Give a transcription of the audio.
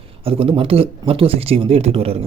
அதுக்கு வந்து மருத்துவ சிகிச்சை வந்து எடுத்துக்கிட்டு வர்றாருங்க.